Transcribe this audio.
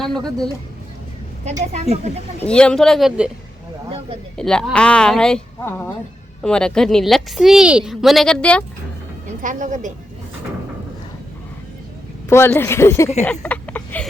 એમ થોડા કરી દે. એટલે આ હાય અમારા ઘરની લક્ષ્મી, મને કરી દે. ફોન કરી દે.